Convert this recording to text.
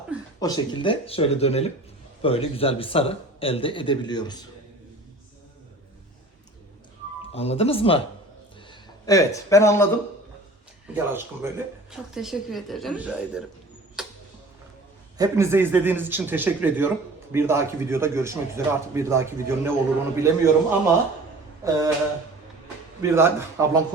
O şekilde şöyle dönelim. Böyle güzel bir sarı elde edebiliyoruz. Anladınız mı? Evet, ben anladım. Gel aşkım böyle. Çok teşekkür ederim. Rica ederim. Hepinize izlediğiniz için teşekkür ediyorum. Bir dahaki videoda görüşmek üzere. Artık bir dahaki video ne olur onu bilemiyorum ama bir daha ablam.